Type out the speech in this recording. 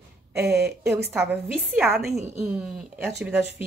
Eu estava viciada em atividade física.